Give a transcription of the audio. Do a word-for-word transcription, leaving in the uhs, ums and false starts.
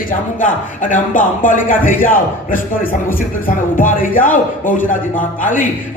ચામુંડા અને અંબા અંબાલિકા થઈ જાઓ. પ્રશ્નોની સામે, મુસીબતોની સામે ઊભા રહી જાઓ. બહુચરાજી મહાકાલી.